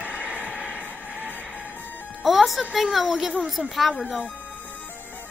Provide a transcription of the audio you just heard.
Oh, that's the thing that will give him some power, though.